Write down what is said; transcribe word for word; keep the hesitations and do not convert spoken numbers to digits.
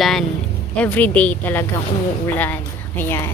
Every day talagang umuulan. Ayan.